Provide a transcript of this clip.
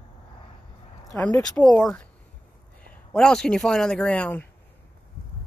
Time to explore. What else can you find on the ground?